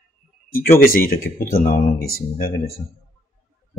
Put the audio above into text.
이쪽에서 이렇게 붙어 나오는 게 있습니다. 그래서.